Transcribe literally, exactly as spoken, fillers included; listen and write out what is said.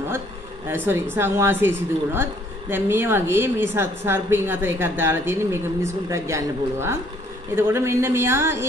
වුණොත්, සෝරි, සංවාසය සිදු වුණොත්, දැන් මේ වගේ මේ සර්පයින් අතර එකක් දාලා තියෙන්නේ, මේක මිනිසුන්ටත් යන්න පුළුවන්. එතකොට මෙන්න මෙයා.